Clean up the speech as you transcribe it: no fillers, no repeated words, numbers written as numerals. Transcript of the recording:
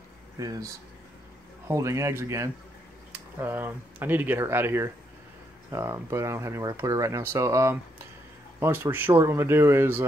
Is holding eggs again. I need to get her out of here, but I don't have anywhere to put her right now. So, long story short, what I'm gonna do is